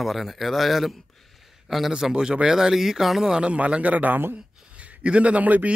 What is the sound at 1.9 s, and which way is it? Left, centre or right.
Speech, centre.